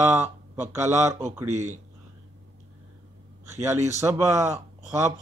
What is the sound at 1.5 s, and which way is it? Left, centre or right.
Speech, right.